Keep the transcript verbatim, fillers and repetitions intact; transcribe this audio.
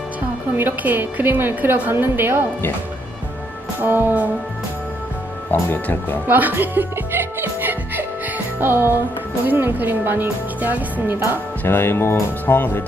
자, 그럼 이렇게 그림을 그려봤는데요. 예. 어, 마무리 어떻게 할 거야? 어, 멋있는 그림 많이 기대하겠습니다. 제가 이 뭐 상황 될.